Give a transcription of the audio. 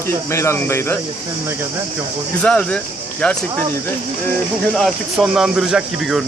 Meydanındaydı. Güzeldi. Gerçekten iyiydi. Bugün artık sonlandıracak gibi görünüyor.